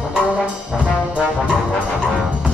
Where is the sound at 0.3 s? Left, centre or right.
Right.